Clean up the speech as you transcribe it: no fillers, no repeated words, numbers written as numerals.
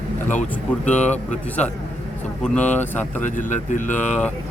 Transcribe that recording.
याला उत्स्फूर्त प्रतिसाद संपूर्ण सातारा जिल्ह्यातील.